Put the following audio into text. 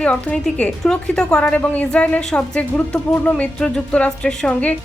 অর্থনীতিকে সুরক্ষিত করার এবং ইসরায়েলের সবচেয়ে গুরুত্বপূর্ণ মিত্র যুক্তরাষ্ট্রের সঙ্গে।